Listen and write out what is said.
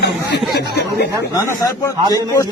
ના ના સાહેબ, પણ ચેકપોસ્ટ.